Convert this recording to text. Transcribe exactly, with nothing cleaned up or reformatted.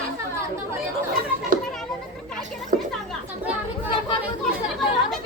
तुमच्याकडे तक्रार आल्यानंतर काय केलं ते सांगा.